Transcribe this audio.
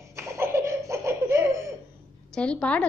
ಚಲ್ ಪಾಡ.